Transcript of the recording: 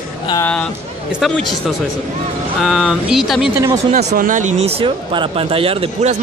Está muy chistoso eso. Y también tenemos una zona al inicio para pantallar de puras.